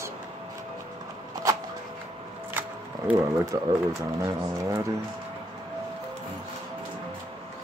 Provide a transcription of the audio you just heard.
Oh, I like the artwork on it already.